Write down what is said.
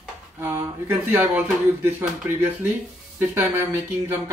You can see I've also used this one previously. This time I am making some